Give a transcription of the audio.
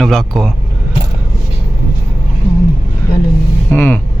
Belakang. Jalan.